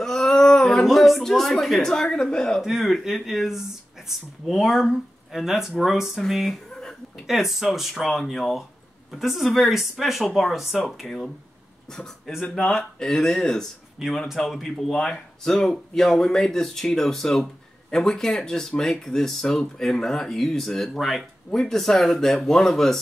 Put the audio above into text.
Oh, I know just what you're talking about. Dude, it's warm, and that's gross to me. It's so strong, y'all. But this is a very special bar of soap, Caleb. Is it not? It is. You want to tell the people why? So, y'all, we made this Cheeto soap, and we can't just make this soap and not use it. Right. We've decided that one of us